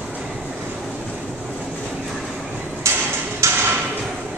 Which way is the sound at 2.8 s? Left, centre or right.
Right.